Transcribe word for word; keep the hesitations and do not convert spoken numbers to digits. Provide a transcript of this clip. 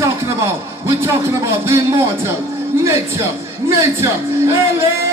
Talking about? We're talking about the immortal nature, nature. Hello.